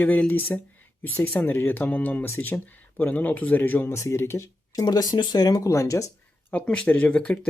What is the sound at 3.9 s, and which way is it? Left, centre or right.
Speech, left.